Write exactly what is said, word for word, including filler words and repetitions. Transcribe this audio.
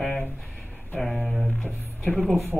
And uh, the typical.